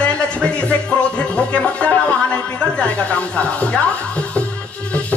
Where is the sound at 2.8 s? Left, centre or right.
Centre.